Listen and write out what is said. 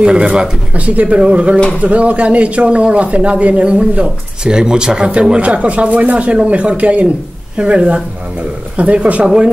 Perder la timidez. Así que, pero todo lo que han hecho no lo hace nadie en el mundo. Sí, hay mucha gente buena. Hacer Muchas cosas buenas es lo mejor que hay, es verdad. Hacer cosas buenas.